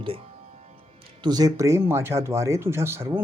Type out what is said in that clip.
दे. तुझे प्रेम माझ्याद्वारे तुझ्या सर्व.